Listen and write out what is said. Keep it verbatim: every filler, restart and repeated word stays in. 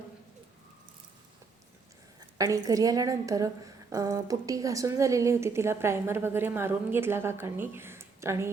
आणि घरी आल्यानंतर पुट्टी घासून झालेली होती, तिला प्रायमर वगैरे मारून घेतला काकांनी. आणि.